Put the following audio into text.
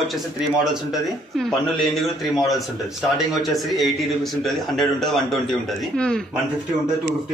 వచ్చేసి 3 మోడల్స్ ఉంటుంది. పన్ను లేనిది కూడా 3 మోడల్స్ ఉంటుంది. స్టార్టింగ్ వచ్చేసి 80 రూపీస్ ఉంటుంది, 100 ఉంటుంది, 120 ఉంటుంది, 150 ఉంటుంది, 250.